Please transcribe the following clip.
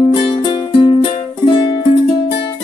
(no speech)